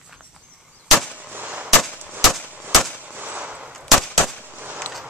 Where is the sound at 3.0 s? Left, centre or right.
Right.